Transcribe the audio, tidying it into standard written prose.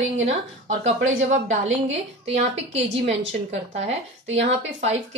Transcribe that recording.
करेंगे ना और कपड़े जब आप डालेंगे तो यहाँ पे केजी मेंशन करता है, तो यहाँ पे 5